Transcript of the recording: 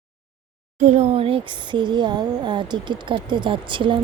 ছিল অনেক serial, ticket কাটতে যাচ্ছিলাম।